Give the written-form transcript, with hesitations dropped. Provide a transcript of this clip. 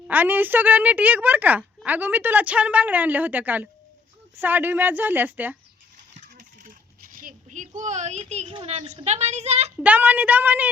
आणि सगळं नीट एक बर का. अगं, मी तुला छान बांगड्या आणल्या होत्या काल, साडी मॅच झाल्या असत्या. ही को इथे घेऊन अनुष्का, दमानी जा. दमाने दमाने.